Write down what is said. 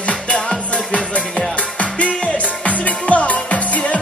Танца без огня. Есть Светлана.